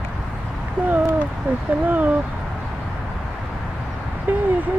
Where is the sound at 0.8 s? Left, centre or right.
Right.